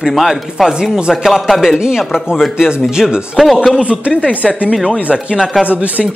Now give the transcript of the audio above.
primário que fazíamos aquela tabelinha para converter as medidas? Colocamos o 37 milhões aqui na casa dos